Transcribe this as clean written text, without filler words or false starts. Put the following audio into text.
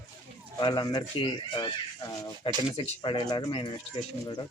వాళ్ళందరికీ కఠిన శిక్ష పడేలాగా మేము ఇన్వెస్టిగేషన్ కూడా.